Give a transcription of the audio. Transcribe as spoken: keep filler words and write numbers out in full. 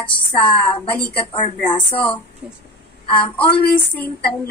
Sa balikat or braso. Yes. Um, always same time.